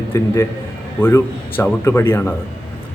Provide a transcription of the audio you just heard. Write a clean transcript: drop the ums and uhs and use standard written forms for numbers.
ഒരു ചവിട്ടുപടിയാണത്.